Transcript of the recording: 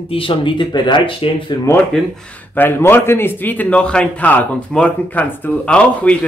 Die schon wieder bereitstehen für morgen, weil morgen ist wieder noch ein Tag und morgen kannst du auch wieder.